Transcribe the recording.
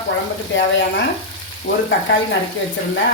குழம்புக்கு தேவையான ஒரு தக்காளி நறுக்கி வச்சுருந்தேன்.